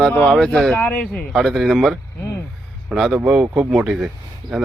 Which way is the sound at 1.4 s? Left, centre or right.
Centre.